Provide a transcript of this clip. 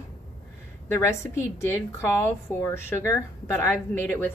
The recipe did call for sugar, but I've made it with